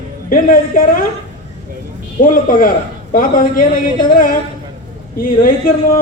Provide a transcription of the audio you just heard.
ಭಿನ್ನ ಅಧಿಕಾರ, ಫುಲ್ ಪಗಾರ. ಪಾಪ ಅದಕ್ಕೆ ಏನಾಗೈತೆ ಅಂದ್ರೆ ಈ ರೈತರನ್ನು.